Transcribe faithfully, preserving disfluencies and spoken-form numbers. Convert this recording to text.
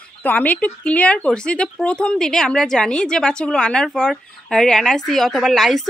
তো আমি একটু ক্লিয়ার করছি যে প্রথম দিনে আমরা জানি যে বাচ্চাগুলো আনার পর রেনাসি অথবা লাইসো।